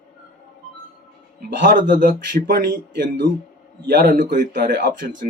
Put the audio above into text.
ಭಾರತದ ಕ್ಷಿಪಣಿ ಎಂದು ಯಾರನ್ನು ಕರೆಯುತ್ತಾರೆ? ಆಪ್ಷನ್ಸ್.